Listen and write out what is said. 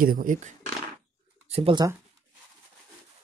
ये देखो एक सिंपल सा।